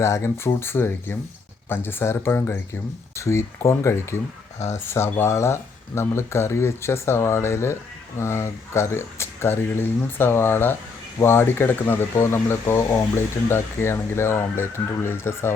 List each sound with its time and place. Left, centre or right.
0.0 s speech: left
3.2 s speech: left